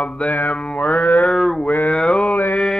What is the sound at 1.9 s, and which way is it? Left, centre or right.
Mantra, left.